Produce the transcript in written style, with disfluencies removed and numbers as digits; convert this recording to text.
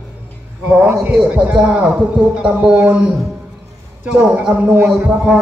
ขอให้เทพเจ้าทุกๆตำบล จงอำนวยพระพร